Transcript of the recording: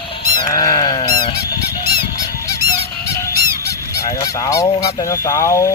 ไดโนเสาร์ครับไดโนเสาร์